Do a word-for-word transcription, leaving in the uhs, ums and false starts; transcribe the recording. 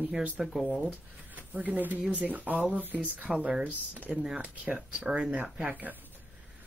Here's the gold. We're gonna be using all of these colors in that kit, or in that packet.